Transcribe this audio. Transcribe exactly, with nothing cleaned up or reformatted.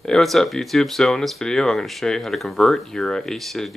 Hey, what's up YouTube? So in this video I'm going to show you how to convert your uh, H D.